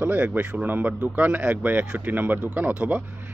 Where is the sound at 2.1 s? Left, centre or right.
Right.